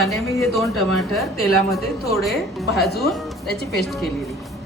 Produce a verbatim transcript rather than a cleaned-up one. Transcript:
आणि मी हे दोन टमाटर तेलामध्ये थोडे भाजून त्याची पेस्ट केलेली.